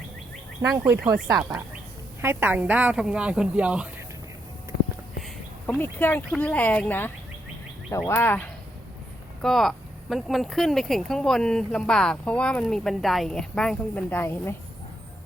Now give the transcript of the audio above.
นั่งคุยโทรศัพท์อ่ะ ให้ต่างด้าวทำงานคนเดียว เขามีเครื่องทุ่นแรงนะ แต่ว่าก็มันขึ้นไปถึงข้างบนลำบาก เพราะว่ามันมีบันไดไง บ้านเขามีบันไดเห็นไหม